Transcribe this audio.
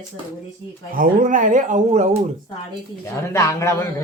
सर्व देशी. और नाही रे, और और. 350. आंगडा पण.